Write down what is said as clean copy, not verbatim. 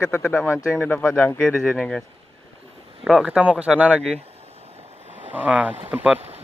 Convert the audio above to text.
Kita tidak mancing, di dapat jangkih di sini, guys. Bro, kita mau ke sana lagi. Ah, itu tempat.